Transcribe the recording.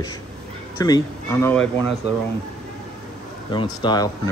To me, I know everyone has their own style and